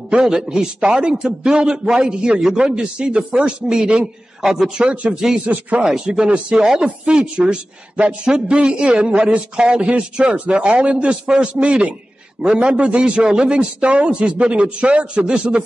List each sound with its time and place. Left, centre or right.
0.1 s a man's voice: centre
5.4 s a man's voice: right
5.8 s a man's voice: centre